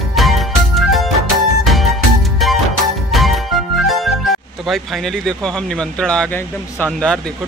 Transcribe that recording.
तो भाई फाइनली देखो हम निमंत्रण आ गए, एकदम शानदार देखो।